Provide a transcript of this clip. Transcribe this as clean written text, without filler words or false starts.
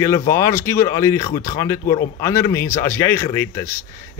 Julle waarsku oor al hierdie goed, gaan dit oor om ander mense, as jy gered is.